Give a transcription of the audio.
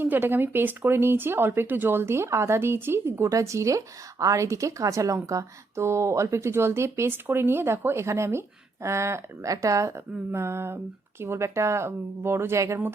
কিন্তু এটাকে আমি পেস্ট করে নিয়েছি, অল্প একটু জল দিয়ে, আদা দিয়েছি, গোটা জিরে আর এদিকে কাঁচা লঙ্কা। তো অল্প একটু জল দিয়ে পেস্ট করে নিয়ে দেখো এখানে আমি একটা কি বলবো, একটা বড় জায়গার মধ্যে।